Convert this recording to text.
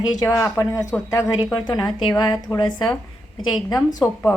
हे जेव्हा आपण स्वतः घरी करतो ना, तेव्हा थोडंसं म्हणजे एकदम सोपं.